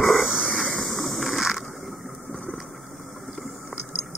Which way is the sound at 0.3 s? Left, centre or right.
Right.